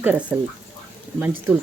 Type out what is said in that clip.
கரைசல் மஞ்சத்தூள்.